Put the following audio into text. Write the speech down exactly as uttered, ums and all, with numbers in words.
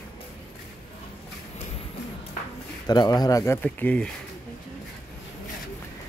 Tara olahraga teh kieu.